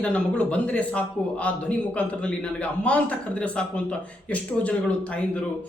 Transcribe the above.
ನನ್ನ ಮಗಳು ಬಂದರೆ ಸಾಕು, ಆ ಧ್ವನಿ ಮುಖಾಂತರದಲ್ಲಿ ನನಗೆ ಅಮ್ಮ ಅಂತ ಕರೆದ್ರೆ ಸಾಕು ಅಂತ ಎಷ್ಟೋ ಜನಗಳು ತಾಯಿಂದರು.